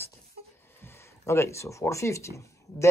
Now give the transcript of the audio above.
Okay, so 450.